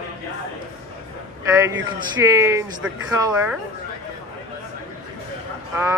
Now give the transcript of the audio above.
And you can change the color.